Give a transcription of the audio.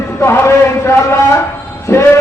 হবে ইনশাআল্লাহ। সে।